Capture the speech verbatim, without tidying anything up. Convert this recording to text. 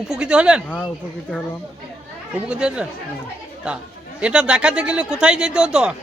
উপকৃত হলেন? হ্যাঁ, উপকৃত হলাম। উপকৃত হলেন। তা এটা দেখাতে গেলে কোথায় যেতে হতো?